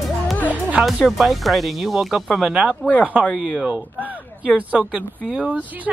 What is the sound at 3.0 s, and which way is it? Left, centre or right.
Speech, right.